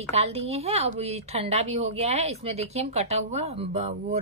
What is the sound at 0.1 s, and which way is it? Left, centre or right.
Speech, centre.